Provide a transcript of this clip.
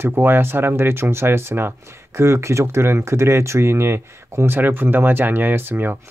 드고아 사람들이 중수하였으나 그 귀족들은 그들의 주인의 공사를 분담하지 아니하였으며.